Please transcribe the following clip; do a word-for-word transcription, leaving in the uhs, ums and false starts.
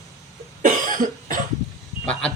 Ba.